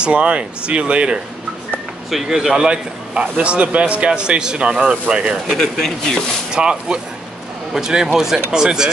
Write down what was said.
Line. See you later. So you guys are. I like this is the best gas station on earth right here. Thank you. Top. What's your name, Jose? Jose. Since